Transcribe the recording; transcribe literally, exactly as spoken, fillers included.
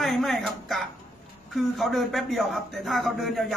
ไม่ไม่ครับกะ คือเขาเดินแป๊บเดียวครับ แต่ถ้าเขาเดินยาวๆ